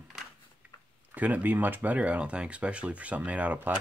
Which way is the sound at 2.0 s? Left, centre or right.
Right.